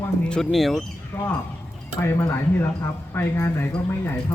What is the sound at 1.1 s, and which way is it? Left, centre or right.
Speech, left.